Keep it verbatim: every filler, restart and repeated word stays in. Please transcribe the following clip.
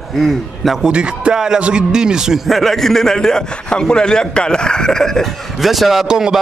Nakuti tala soki di misuni alaki nde nalia yango, nalia kala. Vieux Shaka Kongo.